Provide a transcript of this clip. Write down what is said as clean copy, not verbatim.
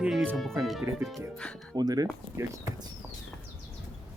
혜인이 전복한 얘기를 해드릴게요. 오늘은 여기까지.